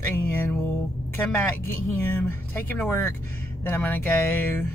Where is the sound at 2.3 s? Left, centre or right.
Centre.